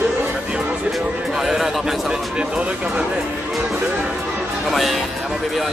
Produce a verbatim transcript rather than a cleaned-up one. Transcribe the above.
Negativo, positivo, No, yo creo que todos pensamos. De, de todo hay que aprender, todo lo que te venga. Como eh, hemos vivido en